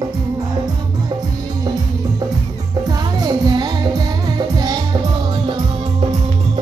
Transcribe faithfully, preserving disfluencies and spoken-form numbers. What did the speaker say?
सारे जय जय जय बोलो।